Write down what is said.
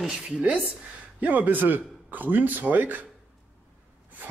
Nicht viel ist. Hier mal ein bisschen Grünzeug.